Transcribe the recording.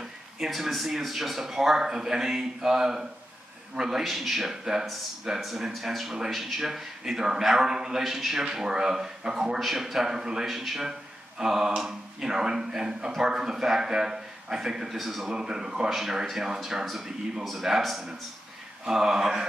Intimacy is just a part of any relationship that's an intense relationship, either a marital relationship or a courtship type of relationship. You know, and apart from the fact that I think that this is a little bit of a cautionary tale in terms of the evils of abstinence.